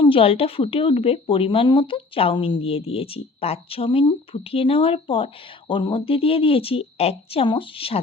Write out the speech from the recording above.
জলটা ফুটে উঠবে পরিমাণ মতো চাউমিন দিয়ে দিয়েছি। 5-6 মিনিট ফুটিয়ে নেওয়ার পর ওর মধ্যে দিয়ে দিয়েছি 1 চামচ।